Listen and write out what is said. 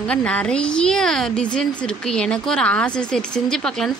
நிறைய டிசைன்ஸ் இருக்குது. எனக்கு ஒரு ஆசை, சரி செஞ்சு பார்க்கலான்னு.